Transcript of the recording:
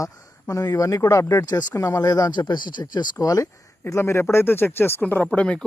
మనం ఇవన్నీ కూడా అప్డేట్ చేసుకున్నామా లేదా అని చెప్పేసి చెక్ చేసుకోవాలి. ఇట్లా మీరు ఎప్పుడైతే చెక్ చేసుకుంటారో అప్పుడే మీకు.